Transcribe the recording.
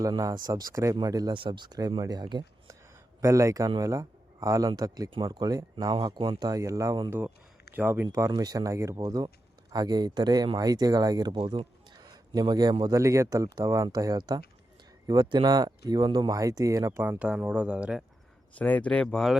ಚಾನಲನ್ನು ಸಬ್ಸ್ಕ್ರೈಬ್ ಮಾಡಿಲ್ಲ, ಸಬ್ಸ್ಕ್ರೈಬ್ ಮಾಡಿ. ಹಾಗೆ ಬೆಲ್ ಐಕಾನ್ ಮೇಲೆ ಆಲ್ ಅಂತ ಕ್ಲಿಕ್ ಮಾಡ್ಕೊಳ್ಳಿ. ನಾವು ಹಾಕುವಂಥ ಎಲ್ಲ ಒಂದು ಜಾಬ್ ಇನ್ಫಾರ್ಮೇಷನ್ ಆಗಿರ್ಬೋದು, ಹಾಗೆ ಇತರೆ ಮಾಹಿತಿಗಳಾಗಿರ್ಬೋದು, ನಿಮಗೆ ಮೊದಲಿಗೆ ತಲುಪ್ತವ ಅಂತ ಹೇಳ್ತಾ, ಇವತ್ತಿನ ಈ ಒಂದು ಮಾಹಿತಿ ಏನಪ್ಪ ಅಂತ ನೋಡೋದಾದರೆ ಸ್ನೇಹಿತರೆ, ಬಹಳ.